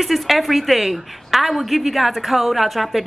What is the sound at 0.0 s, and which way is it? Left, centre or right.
A woman's voice, centre.